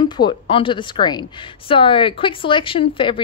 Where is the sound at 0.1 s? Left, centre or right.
Centre.